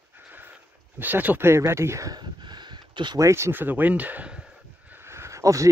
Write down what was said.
I'm set up here ready, just waiting for the wind. Obviously